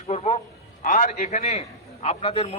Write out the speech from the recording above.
করব। আর এখানে আপনাদের।